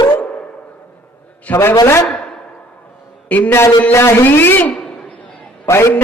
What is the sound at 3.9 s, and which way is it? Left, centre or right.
Music, left.